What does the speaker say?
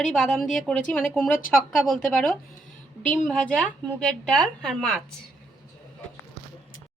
বাদাম দিয়ে করেছি, মানে কুমড়োর ছক্কা বলতে পারো। ডিম ভাজা, মুগের ডাল আর মাছ।